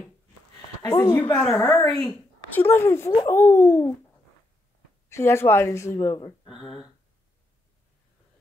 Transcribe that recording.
I said, you better hurry. She left in 4. Oh. See, that's why I didn't sleep over. Uh-huh.